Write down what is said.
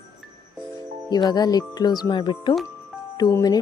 ಇವಾಗ lid close ಮಾಡಿಬಿಟ್ಟು 2 minutes.